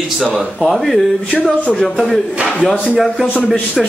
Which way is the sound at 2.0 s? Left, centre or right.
Centre.